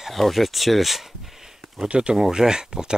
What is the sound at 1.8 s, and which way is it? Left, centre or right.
Speech, right.